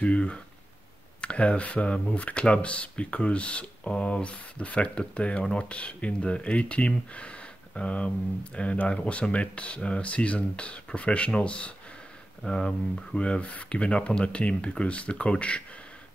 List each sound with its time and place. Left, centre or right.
0.0 s speech: left